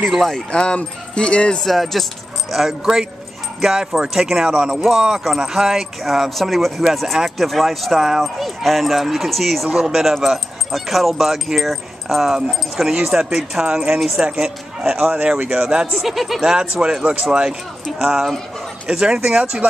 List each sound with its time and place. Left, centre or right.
0.5 s speech: centre
1.6 s speech: centre
2.8 s speech: centre
9.7 s speech: centre
12.4 s speech: centre
13.9 s speech: centre
14.2 s speech: centre
15.3 s speech: right
15.9 s speech: centre